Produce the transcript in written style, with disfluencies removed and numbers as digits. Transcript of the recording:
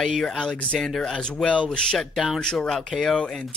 Jaire Alexander as well with shutdown, short route KO, and